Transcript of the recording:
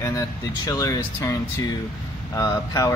And that the chiller is turned to power.